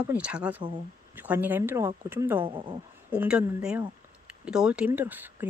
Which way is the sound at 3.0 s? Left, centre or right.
Centre.